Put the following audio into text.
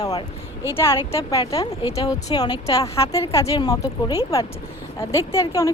এটা আরেকটা প্যাটার্ন, এটা হচ্ছে অনেকটা হাতের কাজের মতো করেই, বাট দেখতে আর কি অনেক।